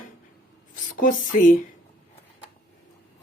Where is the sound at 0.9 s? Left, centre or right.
Left.